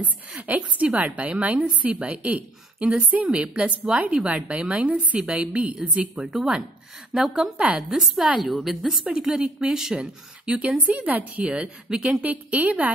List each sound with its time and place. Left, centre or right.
0.4 s a woman's voice: right
3.3 s a woman's voice: right
6.1 s a woman's voice: centre
9.1 s a woman's voice: centre
10.8 s a woman's voice: right
11.4 s a woman's voice: right